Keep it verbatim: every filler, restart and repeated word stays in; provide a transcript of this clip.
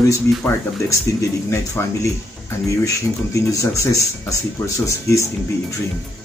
Always be part of the extended Ignite family, and we wish him continued success as he pursues his N B A dream.